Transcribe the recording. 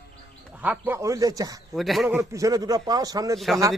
হাত পা ওই লেচা। মনে করো পিছনে দুটো পাও, সামনে দুটো সামনে। হাত।